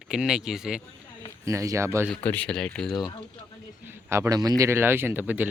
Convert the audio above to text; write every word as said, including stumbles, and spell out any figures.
કરી નાખી છે અને હજી આ બાજુ કરશે લાઇટ. જો આપણે મંદિરે લાવશે ને તો બધી.